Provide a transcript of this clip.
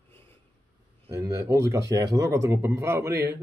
En onze cashier staat ook al te roepen, mevrouw, meneer.